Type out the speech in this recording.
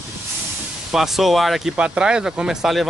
Passou o ar aqui para trás, vai começar a levantar.